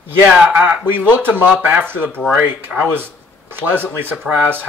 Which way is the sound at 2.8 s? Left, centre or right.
Right.